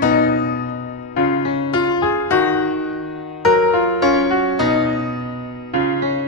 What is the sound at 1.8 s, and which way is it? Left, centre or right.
Music, centre.